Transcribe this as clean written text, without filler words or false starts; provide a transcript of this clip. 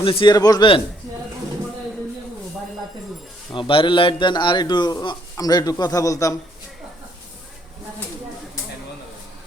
আপনি চেয়ারে বসবেন? বাইরে লাইট দেন, আর একটু আমরা একটু কথা বলতাম।